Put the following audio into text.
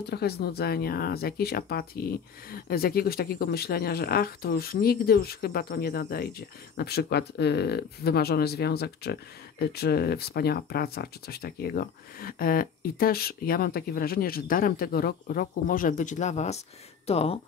Trochę znudzenia, z jakiejś apatii, z jakiegoś takiego myślenia, że ach, to już nigdy już chyba to nie nadejdzie. Na przykład wymarzony związek, czy wspaniała praca, czy coś takiego. I też ja mam takie wrażenie, że darem tego roku może być dla Was to,